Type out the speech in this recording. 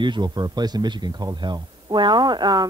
Usual for a place in Michigan called Hell. Well,